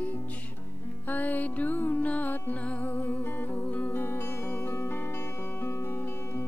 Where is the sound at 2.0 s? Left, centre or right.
Left.